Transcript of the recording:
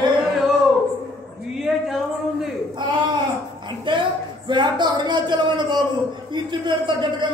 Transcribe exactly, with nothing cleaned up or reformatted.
BA చలమని ఉంది. అంటే వేట అరుణాచలం అండి బాబు, ఇంటి పేరు తగ్గట్టుగా.